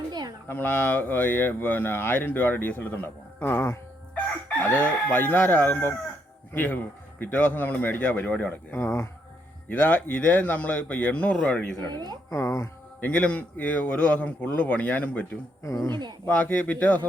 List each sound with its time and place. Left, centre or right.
0.1 s a sound: right
0.4 s speech: left
4.1 s chicken: left
5.1 s speech: left
8.7 s speech: left
9.6 s speech: left
11.9 s speech: right
12.3 s speech: left
13.0 s speech: centre
15.6 s speech: left
16.3 s speech: left